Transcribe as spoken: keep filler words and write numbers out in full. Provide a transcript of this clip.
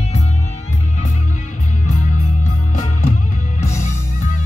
(no speech)